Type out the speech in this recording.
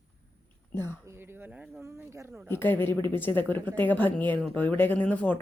ഈ കൈവരി പിടിപ്പിച്ച് ഇതൊക്കെ ഒരു പ്രത്യേക ഭംഗിയായിരുന്നു കേട്ടോ. ഇവിടെയൊക്കെ നിന്ന് ഫോട്ടോ.